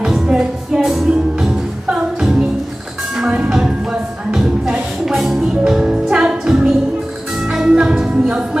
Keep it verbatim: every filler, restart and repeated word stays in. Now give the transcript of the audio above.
Skirt, yes, he bowed to me. My heart was unprepared when he tapped me and knocked me off my.